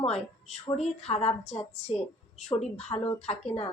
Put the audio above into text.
শরীর খারাপ যাচ্ছে, শরীর ভালো থাকে না।